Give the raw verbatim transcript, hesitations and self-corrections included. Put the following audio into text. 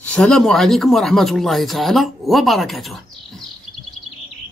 السلام عليكم ورحمة الله تعالى وبركاته.